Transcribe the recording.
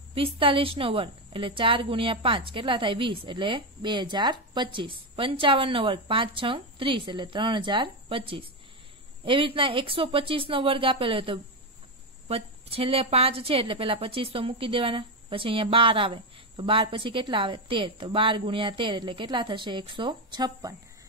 45નો વર્ગ એટલે 4 ગુણ્યા 5 કેટલા થાય? 20, એટલે 2025. 55નો વર્ગ 5 6 30, એટલે 3025. એવી રીતના 125નો વર્ગ આપેલો હોય તો છેલ્લે 5 છે એટલે પેલા 25 તો મૂકી દેવાના, પછી અહીંયા 12 આવે તો 12 પછી કેટલા આવે? 13, તો 12 ગુણ્યા 13 એટલે કેટલા થશે? 156.